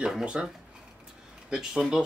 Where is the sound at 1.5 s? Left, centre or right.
Centre.